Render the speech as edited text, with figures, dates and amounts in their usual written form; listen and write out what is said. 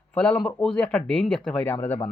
পয়লা নম্বর অউ যে একটা ড্রেন দেখতে পাইরা আমরা যে।